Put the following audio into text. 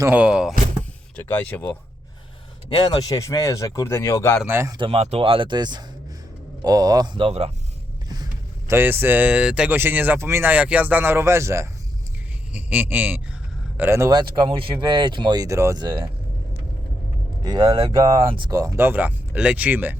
O, czekajcie, bo nie no, się śmieję, że kurde nie ogarnę tematu, ale to jest. O, dobra. To jest, tego się nie zapomina, jak jazda na rowerze. Renóweczka musi być, moi drodzy. I elegancko. Dobra, lecimy.